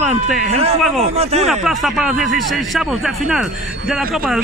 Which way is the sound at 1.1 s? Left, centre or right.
Centre.